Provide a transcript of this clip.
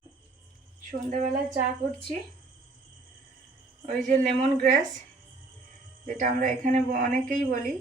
সন্ধ্যাবেলায় চা করছি, ওই যে লেমন গ্রাস, যেটা আমরা এখানে অনেকেই বলি।